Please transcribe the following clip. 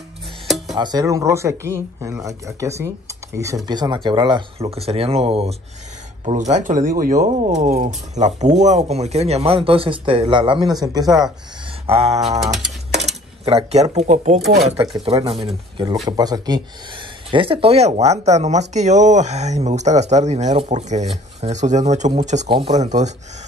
Hacer un roce aquí, aquí así, y se empiezan a quebrar lo que serían los ganchos, le digo yo, la púa o como le quieran llamar. Entonces la lámina se empieza a craquear poco a poco hasta que truena. Miren, que es lo que pasa aquí. Este todavía aguanta, nomás que yo, ay, me gusta gastar dinero porque en estos días no he hecho muchas compras, entonces.